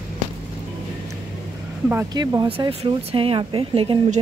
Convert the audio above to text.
बाकी बहुत सारे फ्रूट्स हैं यहाँ पे, लेकिन मुझे।